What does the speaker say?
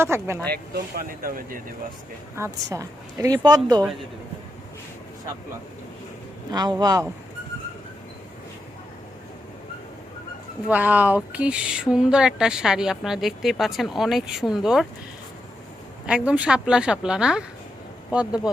থাকবে না। একদম পানির দামে দিয়ে দেবো আজকে। আচ্ছা, এটা কি পদ্ম? প্রাইজে দেবো, শাপলা। ওয়াও ওয়াও, কি সুন্দর একটা শাড়ি, আপনারা দেখতেই পাচ্ছেন অনেক সুন্দর, একদম শাপলা শাপলা না, পদ্ম।